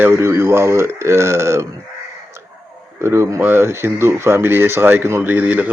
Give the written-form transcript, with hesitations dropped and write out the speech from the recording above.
ഒരു യുവാവ് ഒരു ഹിന്ദു ഫാമിലിയെ സഹായിക്കുന്ന രീതിയിലൊക്കെ.